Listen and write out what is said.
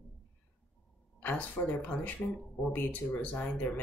As for their punishment, will be to resign their